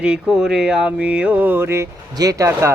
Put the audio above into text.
করে আমি ওরে যে টাকা।